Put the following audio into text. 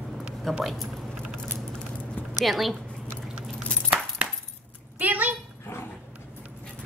Good boy. Bentley. Bentley.